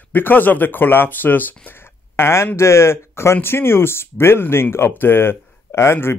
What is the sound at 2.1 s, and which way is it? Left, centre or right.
Speech, left.